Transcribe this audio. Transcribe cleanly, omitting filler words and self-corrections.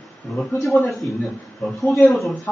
그런 걸 끄집어낼 수 있는 그런 소재로 좀.